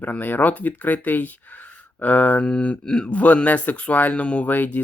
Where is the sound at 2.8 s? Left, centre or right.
Centre.